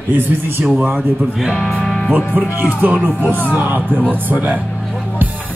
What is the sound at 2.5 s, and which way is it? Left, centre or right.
Speech, right.